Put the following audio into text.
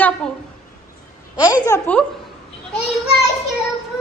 আপু, এই যে আপু।